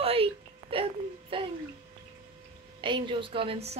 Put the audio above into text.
Thing. Angel's gone insane.